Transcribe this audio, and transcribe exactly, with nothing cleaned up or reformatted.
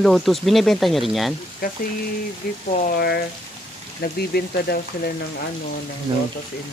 Lotus, binebenta niyo rin yan? Kasi before, nagbibenta daw sila ng ano, ng No. lotus in.